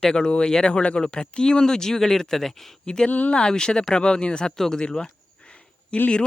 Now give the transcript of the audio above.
ಕೀಟಗಳು, ಎರೆಹುಳಗಳು, ಪ್ರತಿಯೊಂದು ಜೀವಿಗಳಿರ್ತದೆ. ಇದೆಲ್ಲ ಆ ವಿಷದ ಪ್ರಭಾವದಿಂದ ಸತ್ತು ಹೋಗುದಿಲ್ವ? ಇಲ್ಲಿರುವ.